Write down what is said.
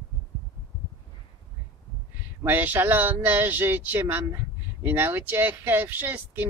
Moje szalone życie mam i na uciechę wszystkim.